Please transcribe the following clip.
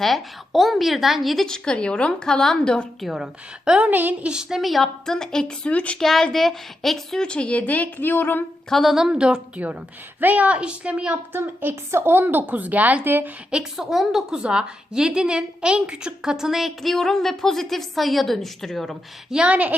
11'den 7 çıkarıyorum, kalan 4 diyorum. Örneğin işlemi yaptın, eksi 3 geldi. Eksi 3'e 7 ekliyorum, kalanım 4 diyorum. Veya işlemi yaptım, eksi 19 geldi. Eksi 19'a 7'nin en küçük katını ekliyorum ve pozitif sayıya dönüştürüyorum. Yani